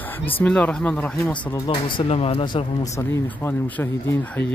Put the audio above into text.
بسم الله الرحمن الرحيم، وصلى الله وسلم على أشرف المرسلين. إخواني المشاهدين، حياكم.